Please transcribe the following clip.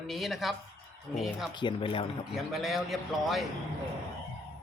นี้นะครับ ตรงนี้ครับ เขียนไว้แล้วนะครับ เขียนไว้แล้วเรียบร้อย